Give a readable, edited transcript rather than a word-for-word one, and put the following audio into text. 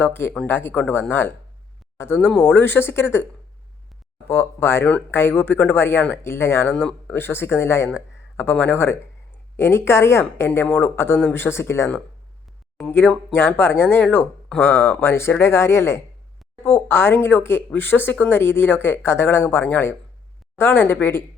ഒക്കെ ഉണ്ടാക്കിക്കൊണ്ട് വന്നാൽ അതൊന്നും മോള് വിശ്വസിക്കരുത്. അപ്പോൾ വരുൺ കൈകൂപ്പിക്കൊണ്ട് പറയാണ്, ഇല്ല ഞാനൊന്നും വിശ്വസിക്കുന്നില്ല എന്ന്. അപ്പോൾ മനോഹർ, എനിക്കറിയാം എന്റെ മോള് അതൊന്നും വിശ്വസിക്കില്ലെന്ന്, എങ്കിലും ഞാൻ പറഞ്ഞതേ ഉള്ളൂ. മനുഷ്യരുടെ കാര്യമല്ലേ, അപ്പോൾ ആരെങ്കിലുമൊക്കെ വിശ്വസിക്കുന്ന രീതിയിലൊക്കെ കഥകളങ്ങ് പറഞ്ഞാളയും. അതാണ് എന്റെ പേടി.